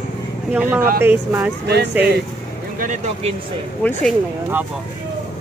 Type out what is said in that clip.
Yung mga face mask, wholesale. Yung ganito, 15. Wholesale na yun. Apo.